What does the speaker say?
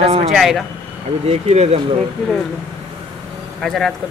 10 बजे आएगा। अभी देख ही रहे थे हम लोग। आज रात को।